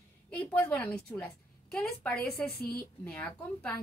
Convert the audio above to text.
Y pues bueno, mis chulas, ¿qué les parece si me acompañan?